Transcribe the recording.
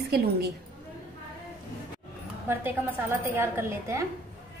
के लूँगी। भरते का मसाला तैयार कर लेते हैं।